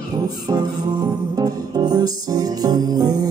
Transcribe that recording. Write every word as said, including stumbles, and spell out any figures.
Por favor, eu sei que um